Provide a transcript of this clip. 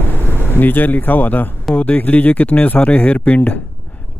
नीचे लिखा हुआ था। तो देख लीजिए कितने सारे हेयर पिंड।